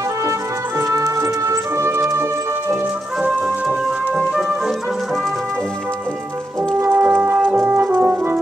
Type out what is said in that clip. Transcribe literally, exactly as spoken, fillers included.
(no speech)